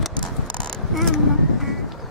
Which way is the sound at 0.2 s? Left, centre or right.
Centre.